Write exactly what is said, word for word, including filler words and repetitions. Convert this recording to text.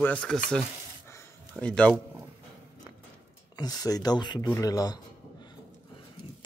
Trebuiască să îi dau să-i dau sudurile la.